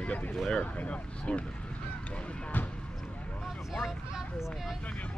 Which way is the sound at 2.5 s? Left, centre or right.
Left.